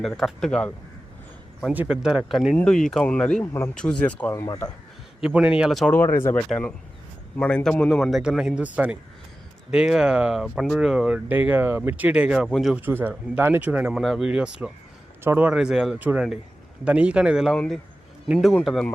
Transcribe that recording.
అది కరెక్ట్ కాదు. మంచి పెద్ద రెక్క నిండు ఈక ఉన్నది మనం చూస్ చేసుకోవాలన్నమాట. ఇప్పుడు నేను ఇలా చౌడువాడ రేజా పెట్టాను. మన ఇంతకుముందు మన దగ్గర ఉన్న హిందుస్థానీ డేగ పండు డేగ మిర్చి డేగ పుంజు చూశారు, దాన్ని చూడండి మన వీడియోస్లో చౌడవాడ రేజా చూడండి, దాని ఈక అనేది ఎలా ఉంది, నిండుగా ఉంటుంది అన్నమాట.